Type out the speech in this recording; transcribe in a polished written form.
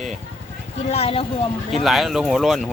กินหลายแล้วหัว กินหลายแล้วหัวโล้น.